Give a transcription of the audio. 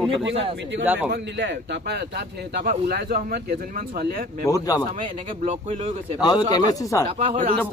মিটিঙত মেমক নিলে, তাৰপৰা ওলাই যোৱা সময়ত কেইজনীমান ছোৱালীয়ে বহুত ড্ৰামা। এনেকে ব্লক কৰি লৈ গৈছে। আৰু কেমেষ্ট্ৰি ছাৰ। তাৰপৰা।